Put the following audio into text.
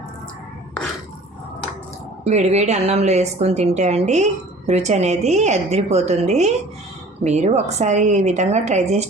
వేడివేడి అన్నంలో వేసుకుని తింటే అండి రుచి అనేది అదిరిపోతుంది. మీరు ఒకసారి ఈ విధంగా ట్రై చేసి.